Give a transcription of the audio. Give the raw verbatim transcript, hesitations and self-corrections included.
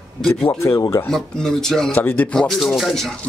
Depuis vous fait wonga. Ça veut dire depuis vous fait wonga.